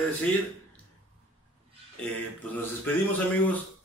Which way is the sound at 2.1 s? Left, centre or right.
Centre.